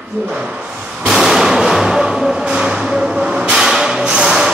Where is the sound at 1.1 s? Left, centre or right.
Centre.